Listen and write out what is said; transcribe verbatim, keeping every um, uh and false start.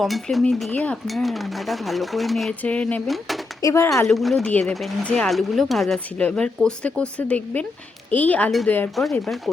কম ফ্লেমে দিয়ে আপনারা রান্নাটা ভালো করে নেড়ে চেড়ে নেবেন। এবার আলুগুলো দিয়ে দেবেন, যে আলুগুলো ভাজা ছিল। এবার কষতে কষতে দেখবেন এই আলু দেওয়ার পর এবার।